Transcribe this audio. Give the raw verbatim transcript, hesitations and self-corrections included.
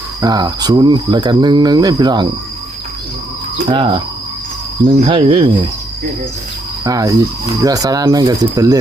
อ่าศูนย์แล้วก็หนึ่งหนึ่งนี่พี่น้อง อ่า หนึ่งไทยนี่นี่ อ่า อีกลักษณะหนึงก็สิเป็นเลข